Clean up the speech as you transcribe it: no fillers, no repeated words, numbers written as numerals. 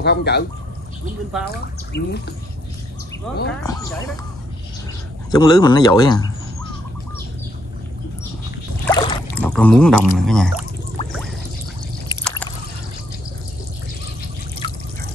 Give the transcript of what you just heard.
Không chợ. Cũng kinh phao á. Ừ. Nó cá vậy đó. Chống lưới mình nó dội à. Đọc ra muốn đồng nè cả nhà.